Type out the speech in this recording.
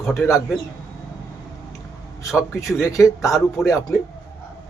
ঘটে রাখবেন, সব কিছু রেখে তার উপরে আপনি।